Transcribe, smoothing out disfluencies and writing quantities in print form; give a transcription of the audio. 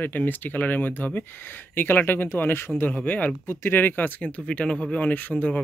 এটা মিষ্টি কালারের মধ্যে হবে। এই কালারটা কিন্তু অনেক সুন্দর হবে। আর প্রতিটারই কাজ কিন্তু পিটানোভাবে অনেক সুন্দরভাবে।